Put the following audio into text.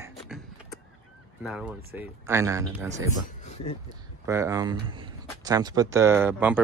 No, I don't want to say it. I know, don't say it, bro. But time to put the bumper.